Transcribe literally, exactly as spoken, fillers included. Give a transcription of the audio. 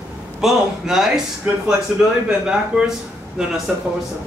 Boom, nice, good flexibility, bend backwards. No, no, step forward, step.